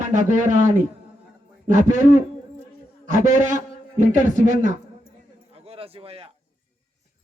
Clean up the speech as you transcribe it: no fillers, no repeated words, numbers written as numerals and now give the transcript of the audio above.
అఘోరా అని. నా పేరు అఘోరా వెంకట శివన్న.